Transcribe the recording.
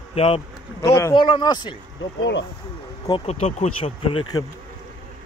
Ja, Do pola naselja, do pola. Koliko to kuća otprilike?